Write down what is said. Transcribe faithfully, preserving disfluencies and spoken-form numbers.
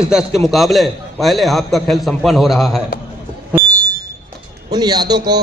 दस के मुकाबले पहले हाफ का खेल संपन्न हो रहा है। उन यादों को।